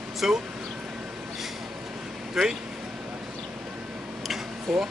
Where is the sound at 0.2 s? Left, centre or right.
Centre.